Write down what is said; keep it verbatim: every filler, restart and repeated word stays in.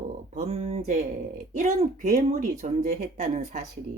범죄, 이런 괴물이 존재했다는 사실이.